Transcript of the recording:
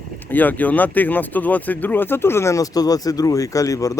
Як його, на тих, на 122, а це теж, мабуть, 122 калібр.